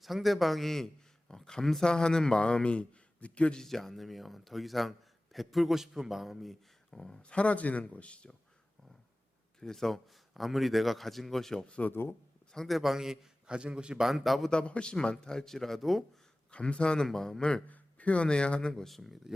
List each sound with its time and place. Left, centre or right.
0.0 s a man's voice: centre; by 3.6 s left
3.6 s a man's voice: centre
6.9 s speech: centre
7.2 s speech: left
9.6 s a man's voice: centre
11.9 s speech: left
12.5 s a man's voice: centre
13.5 s a man's voice: right
14.0 s a man's voice: centre
14.5 s a man's voice: left; by 16.0 s centre
16.5 s speech: left
17.0 s speech: centre
17.7 s speech: left
18.7 s a man's voice: centre